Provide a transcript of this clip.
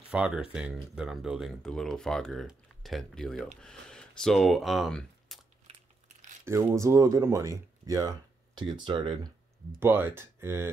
Fogger thing that I'm building, the little fogger tent dealio. So it was a little bit of money, yeah, to get started, but